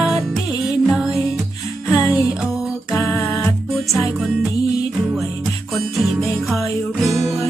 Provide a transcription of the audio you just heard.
สพี่หน่อย ให้โอกาสผู้ชายคนนี้ด้วย คนที่ไม่ค่อยรวย